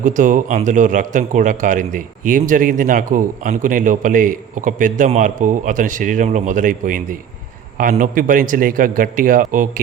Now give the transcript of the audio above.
దగ్గుతో అందులో రక్తం కూడా కారింది. ఏం జరిగింది నాకు అనుకునే లోపలే ఒక పెద్ద మార్పు అతని శరీరంలో మొదలైపోయింది. ఆ నొప్పి భరించలేక గట్టిగా ఓ.